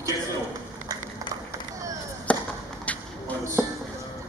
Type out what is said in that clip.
4-0. Und.